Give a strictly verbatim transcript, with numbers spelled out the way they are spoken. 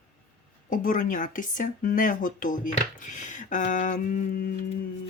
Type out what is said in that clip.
Оборонятися не готові. Ем,